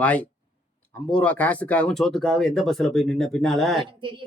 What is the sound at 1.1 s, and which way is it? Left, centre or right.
Speech, centre.